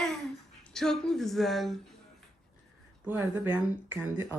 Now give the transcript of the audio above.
Çok mu güzel? Bu arada ben kendi